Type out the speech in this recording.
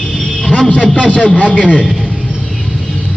हम सबका सौभाग्य है।